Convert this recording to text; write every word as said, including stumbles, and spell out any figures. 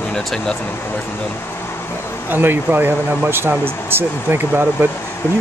You know, take nothing away from them. I know you probably haven't had much time to sit and think about it, but have you